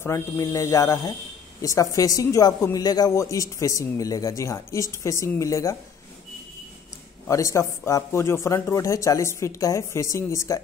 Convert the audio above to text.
Front मिलने जा रहा है। इसका फेसिंग जो आपको मिलेगा वो ईस्ट फेसिंग मिलेगा। जी हाँ, ईस्ट फेसिंग मिलेगा। और इसका आपको जो फ्रंट रोड है 40 फीट का है, फेसिंग इसका।